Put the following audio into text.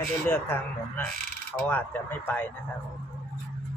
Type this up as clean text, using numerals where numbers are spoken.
ไม่ได้เลือกทางหมุนนะเขาอาจจะไม่ไปนะครับ